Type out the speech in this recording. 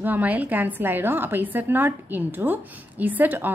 Gamma L cancel ஆகிடும். அப்போ Z naught into Z.